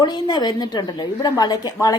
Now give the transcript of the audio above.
നിന്ന് വരുന്നിട്ടുണ്ടല്ലോ ഇവിടെ.